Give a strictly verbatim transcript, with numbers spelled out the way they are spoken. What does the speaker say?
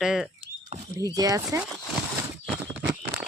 ভিজে আছে।